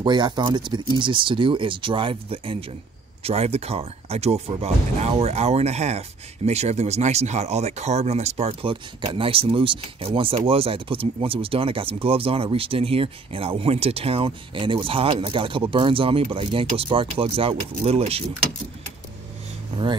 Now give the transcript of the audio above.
The way I found it to be the easiest to do is drive the engine. Drive the car. I drove for about an hour, hour and a half, and made sure everything was nice and hot. All that carbon on that spark plug got nice and loose. And once that was, I had to put some, once it was done, I got some gloves on. I reached in here and I went to town, and it was hot, and I got a couple burns on me, but I yanked those spark plugs out with little issue. All right.